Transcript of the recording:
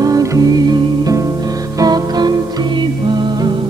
Lagi akan tiba.